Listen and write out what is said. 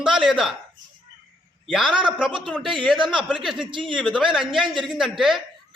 ఉందా లేదా? యానాన ప్రభుత్వం ఉంటే ఏదన్నా అప్లికేషన్ ఇచ్చి ఈ విధమైన అన్యాయం జరిగిందంటే.